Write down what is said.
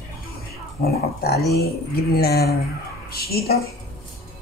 ونحط عليه جبنة شيدر.